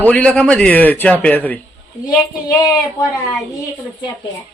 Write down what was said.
बोलीला का मध्ये चहा प्या तरी? ये की ये पोरा, ये इकडं चहा प्या.